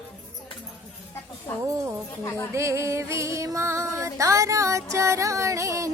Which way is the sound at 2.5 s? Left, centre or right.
Right.